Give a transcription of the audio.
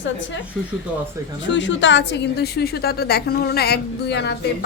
আছে। সুই সুতো আছে এখানে। সুই সুতা আছে, কিন্তু সুই সুতাটা দেখানো হলো না, 1-2 আনাতে।